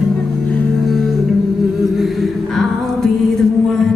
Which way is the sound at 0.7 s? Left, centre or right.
Centre.